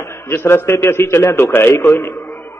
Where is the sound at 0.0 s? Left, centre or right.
Left.